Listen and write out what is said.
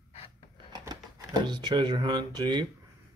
There's a treasure hunt Jeep.